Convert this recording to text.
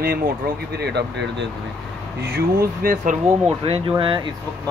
मोटरों की भी रेट अपडेट दे दें। यूज़ में सर्वो मोटरें जो हैं इस वक्त।